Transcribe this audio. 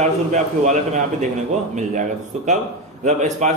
400 रुपये आपके वॉलेट में यहाँ पे देखने को मिल जाएगा दोस्तों। कब? जब स्पाइस।